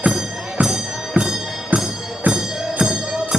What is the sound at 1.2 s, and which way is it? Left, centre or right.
Music, right.